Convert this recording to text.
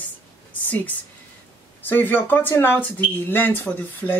6. So if you're cutting out the length for the flare,